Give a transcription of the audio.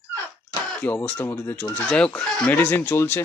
কি অবস্থার মধ্যে দিয়ে চলছে। যাই হোক, মেডিসিন চলছে।